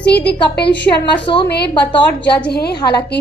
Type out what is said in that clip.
The Kapil Sharma show में बतौर जज हैं। हालांकि।